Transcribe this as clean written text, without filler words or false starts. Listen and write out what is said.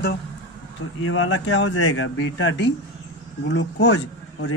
दो, तो ये वाला क्या हो जाएगा, beta D glucose, और।